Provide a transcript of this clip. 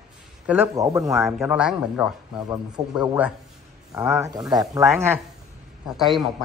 Cái lớp gỗ bên ngoài mình cho nó láng mịn rồi mà mình phun PU đây. Đó, cho nó đẹp láng ha. Cây mộc.